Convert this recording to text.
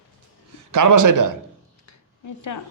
কার বাসা এটা? এটা।